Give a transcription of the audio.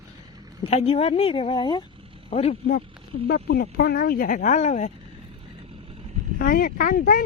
જાજી વાર નહીં રહેવાય અહીંયા. હરી બાપુનો ફોન આવી જાય, હાલ હવે અહીંયા કાનભાઈ.